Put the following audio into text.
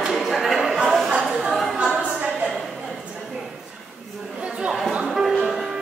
해줘, 엄마?